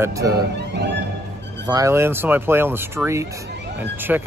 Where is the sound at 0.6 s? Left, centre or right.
Right.